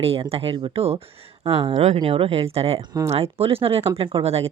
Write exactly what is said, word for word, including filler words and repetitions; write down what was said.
ಅಂತ ಹೇಳಿಬಿಟ್ಟು ರೋಹಿಣಿಯವರು ಹೇಳ್ತಾರೆ. ಹ್ಞೂ ಆಯ್ತು, ಪೊಲೀಸ್ನವ್ರಿಗೆ ಕಂಪ್ಲೇಂಟ್ ಕೊಡ್ಬೋದಾಗಿತ್ತು.